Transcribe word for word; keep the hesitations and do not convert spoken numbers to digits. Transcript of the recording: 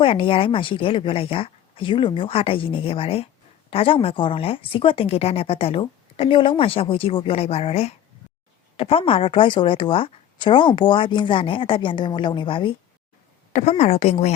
ကနေရာတိုင်းမှာရှိတယ်လို့ပြောလိုက်ကအယူလိုမျိုးဟာတိုက်ရည်နေခဲ့ပါတယ်။ဒါကြောင့်မဲခေါ်တော့လဲဇီးကွက်သင်္ကေတနဲ့ပတ်သက်လို့တမျိုးလုံးမှာရှာဖွေကြည့်ဖို့ပြောလိုက်ပါတော့တယ်။တစ်ဖက်မှာတော့ Dwight ဆိုတဲ့သူကဂျရောကိုဘိုးအားပြင်းစားနဲ့အသက်ပြန်သွင်းဖို့လုပ်နေပါပြီ။တစ်ဖက်မှာတော့ပင်ကွင်း။